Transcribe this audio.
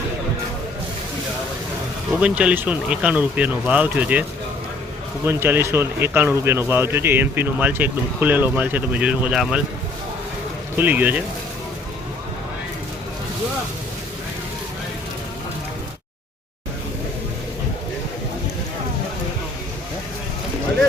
3991 રૂપિયાનો ભાવ થયો છે. 3991 રૂપિયાનો ભાવ થયો છે. એમપીનો માલ છે, એકદમ ખુલેલો માલ છે. તમે જોઈ શકો છો, આ માલ ખુલી ગયો છે.